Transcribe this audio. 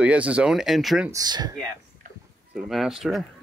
So he has his own entrance. Yes. To the master.